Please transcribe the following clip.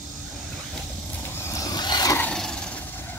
(no speech)